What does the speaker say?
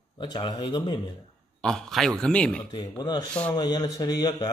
我家里还有个妹妹呢。哦，还有个妹妹。对，我那10万块钱的彩礼也给。